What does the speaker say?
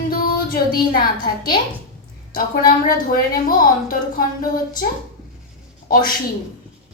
যদি না থাকে তখন আমরা ধরে নেব অন্তর্খণ্ড হচ্ছে অসীম।